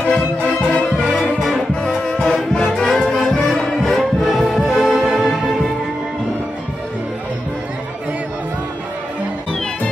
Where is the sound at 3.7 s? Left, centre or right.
Centre.